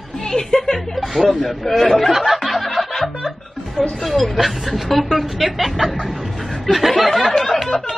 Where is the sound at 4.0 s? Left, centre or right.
Centre.